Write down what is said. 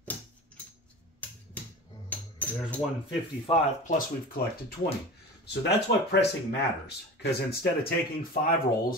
There's 155, plus we've collected 20. So that's why pressing matters, because instead of taking 5 rolls,